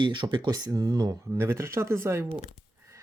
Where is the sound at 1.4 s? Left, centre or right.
Right.